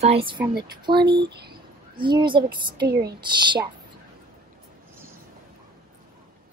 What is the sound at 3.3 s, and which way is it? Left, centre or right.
Speech, centre.